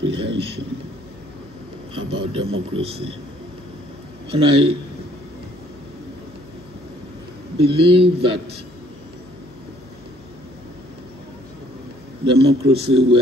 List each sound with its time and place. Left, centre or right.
0.0 s a sound: centre
2.0 s a man's voice: centre
4.3 s speech: centre
7.5 s speech: centre
12.4 s a man's voice: centre